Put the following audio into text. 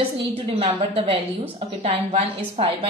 Just need to remember the values. Okay, time 1 is 5 by